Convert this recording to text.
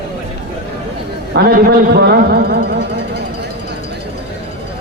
అన్న రిబ్బన్ ఇచ్చుకోవాలా?